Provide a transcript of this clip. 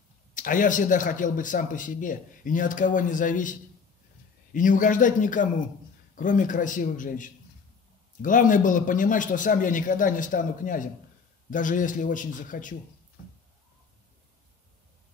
А я всегда хотел быть сам по себе и ни от кого не зависеть, и не угождать никому, кроме красивых женщин. Главное было понимать, что сам я никогда не стану князем, даже если очень захочу.